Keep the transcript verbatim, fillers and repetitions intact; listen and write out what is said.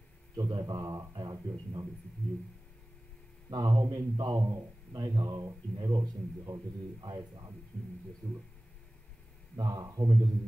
就再发 I R Q 的讯号给 C P U。那后面到那一条 enable 线之后，就是 I S R routine 已经结束了。那后面就是。